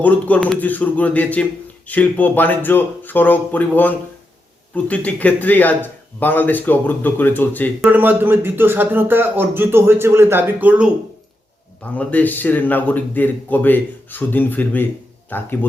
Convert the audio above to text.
অবরোধ কর্মসূচি শুরু করে দিয়েছে। শিল্প, বাণিজ্য, সড়ক পরিবহন প্রতিটি ক্ষেত্রেই আজ বাংলাদেশকে অবরুদ্ধ করে চলছে। এর মাধ্যমে দ্বিতীয় স্বাধীনতা অর্জিত হয়েছে বলে দাবি করলেও বাংলাদেশের নাগরিকদের কবে সুদিন ফিরবে তা কি?